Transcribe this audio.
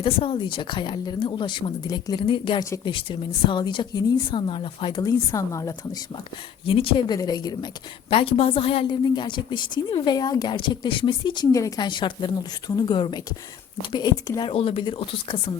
Sağlayacak, hayallerine ulaşmanı, dileklerini gerçekleştirmeni sağlayacak yeni insanlarla, faydalı insanlarla tanışmak, yeni çevrelere girmek, belki bazı hayallerinin gerçekleştiğini veya gerçekleşmesi için gereken şartların oluştuğunu görmek gibi etkiler olabilir 30 Kasım.